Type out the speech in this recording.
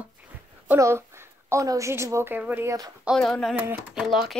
Oh no. Oh no, she just woke everybody up. Oh no, no, no, no. I lock it.